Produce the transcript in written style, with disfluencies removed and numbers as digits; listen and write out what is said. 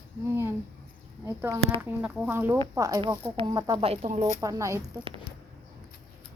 Ayan. Ito ang aking nakuhang lupa. Ewan ko kung mataba itong lupa na ito.